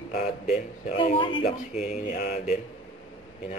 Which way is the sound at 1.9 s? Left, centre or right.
Left.